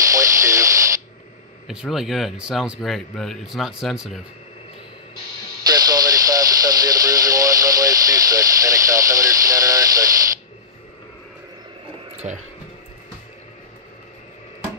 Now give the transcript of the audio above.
0.2. It's really good. It sounds great, but it's not sensitive. 1285 descend via the Bruiser 1, runway 26, Phoenix altimeter 2996. Okay.